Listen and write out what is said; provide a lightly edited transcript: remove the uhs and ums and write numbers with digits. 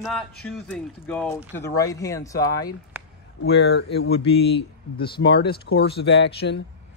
Not choosing to go to the right-hand side where it would be the smartest course of action.